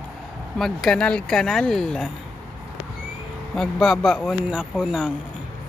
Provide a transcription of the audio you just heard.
Magkanal-kanal. Magbabaon ako ng